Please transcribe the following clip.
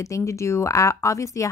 Thing to do. Obviously, I